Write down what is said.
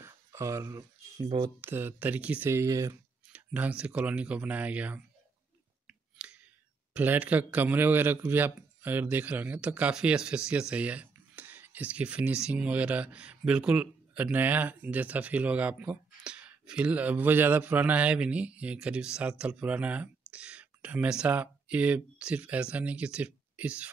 और बहुत तरीके से ये ढंग से कॉलोनी को बनाया गया। फ्लैट का कमरे वगैरह को भी आप अगर देख रहे होंगे तो काफ़ी स्पेशियस है ये। इसकी फिनिशिंग वगैरह बिल्कुल नया जैसा फील होगा आपको। फील वो ज़्यादा पुराना है भी नहीं, ये करीब 7 साल पुराना है। हमेशा ये सिर्फ ऐसा नहीं कि सिर्फ इस।